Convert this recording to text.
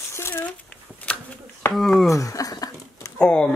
Tschüss. Oh.